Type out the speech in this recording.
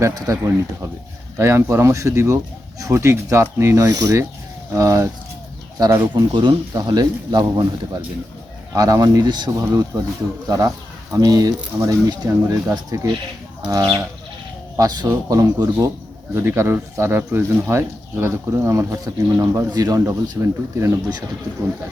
ব্যর্থতায় পরিণত হবে। তাই আমি পরামর্শ দিব, সঠিক জাত নির্ণয় করে চারা রোপণ করুন, তাহলে লাভবান হতে পারবেন। আর আমার নিজস্বভাবে উৎপাদিত চারা, আমি আমার এই মিষ্টি আঙুরের গাছ থেকে 500 কলম করব। যদি কারোর চারার প্রয়োজন হয় যোগাযোগ করুন। আমার WhatsApp imo number 01772937750।